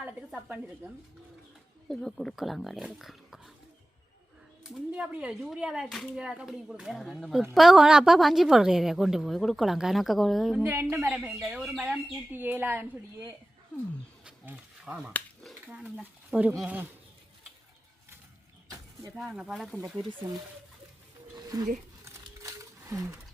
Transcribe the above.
காலத்துக்கு சப்பன்னு இருக்கும். இப்போ கொடுக்கலாம் கடைகளுக்கு. முந்தி அப்படியே யூரியா பேக் அப்படி கொடுப்பேன். இப்போ அப்பா பஞ்சு போடுறீங்க, கொண்டு போய் கொடுக்கலாம் கணக்க. முந்தி ரெண்டு மரம் இருந்தது, ஒரு மரம் கூட்டி ஏழான்னு சொல்லியே. காணும்ல. ஒரு இங்கே பாருங்க பழத்தின் பெருசு இங்கே.